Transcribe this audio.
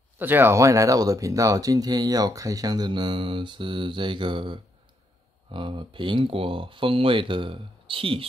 大家好，欢迎来到我的频道。今天要开箱的呢是这个苹果风味的汽。